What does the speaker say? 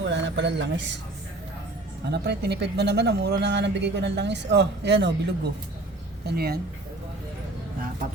Wala na pala langis. Ano pre, tinipid mo naman. Mura na nga nang bigay ko ng langis. Oh, ayan oh, bilog oh. Ano yan?